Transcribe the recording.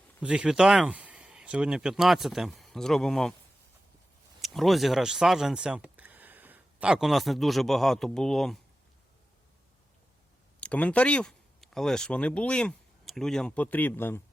Всіх вітаю. Сьогодні 15. Зробимо розіграш саджанця. Так, у нас не дуже багато було коментарів, але ж вони були. Людям потрібен.